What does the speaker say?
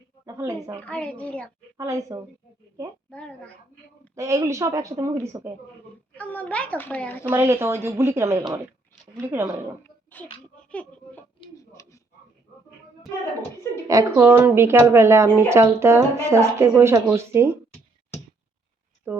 না ফালাই দিছো? আরে দিলাম। ফালাই দিছো কে? ভালো না। তো এগুলি সব একসাথে মুখে দিছো কে? আমার ব্যথা করে। তোমার এলে তো ওই যে গুলি করে মেরে আমারে, গুলি করে মেরে। এখন বিকালবেলা আমি চালতা সেচতে বৈশা করছি। তো।